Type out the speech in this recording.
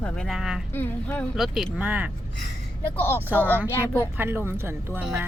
ผื่อเวลา อืมใช่ รถติดมาก แล้วก็ออก สอง เข้าออกยาก ให้พกพัดลมส่วนตัวมา